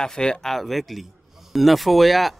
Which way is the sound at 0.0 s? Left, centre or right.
Centre.